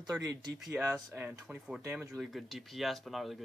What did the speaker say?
38 DPS and 24 damage, really good DPS, but not really good.